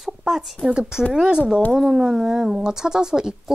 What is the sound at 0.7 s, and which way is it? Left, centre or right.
A woman's voice, centre.